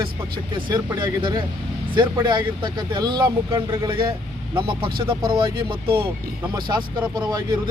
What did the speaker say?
ಪಕ್ಷಕ್ಕೆ ಸೇರ್ಪಡೆಯಾಗಿದ್ದಾರೆ. ಸೇರ್ಪಡೆ ಆಗಿರ್ತಕ್ಕಂಥ ಎಲ್ಲ ಮುಖಂಡರುಗಳಿಗೆ ನಮ್ಮ ಪಕ್ಷದ ಪರವಾಗಿ ಮತ್ತು ನಮ್ಮ ಶಾಸಕರ ಪರವಾಗಿ ಹೃದಯ.